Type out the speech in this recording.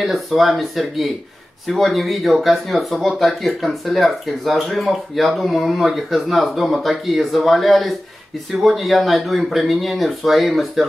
С вами Сергей. Сегодня видео коснется вот таких канцелярских зажимов. Я думаю, у многих из нас дома такие завалялись. И сегодня я найду им применение в своей мастерской.